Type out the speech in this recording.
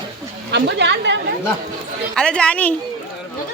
അതെ ജാനി.